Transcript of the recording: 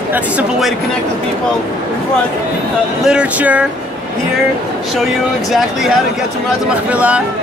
That's a simple way to connect with people. We brought literature here, show you exactly how to get to Me'arat HaMachpelah.